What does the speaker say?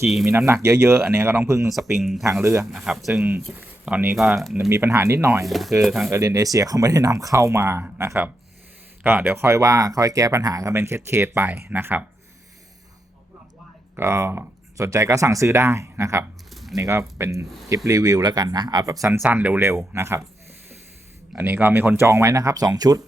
ขี่มีน้ำหนักเยอะๆ อันนี้ก็ต้องพึ่งสปริงทางเลือกนะครับ ซึ่งตอนนี้ก็มีปัญหานิดหน่อยนะคือทางเอเรนเอเชียเขาไม่ได้นำเข้ามานะครับ ก็เดี๋ยวค่อยว่าค่อยแก้ปัญหากันเป็นเคสๆไปนะครับ ก็สนใจก็สั่งซื้อได้นะครับ อันนี้ก็เป็นคลิปรีวิวแล้วกันนะเอาแบบสั้นๆ เร็วๆนะครับ อันนี้ก็มีคนจองไว้นะครับ2ชุด